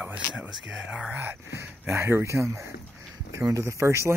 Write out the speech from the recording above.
That was good. All right. Now here we come, coming to the first lake.